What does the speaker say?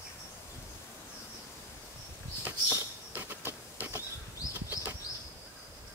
(no speech)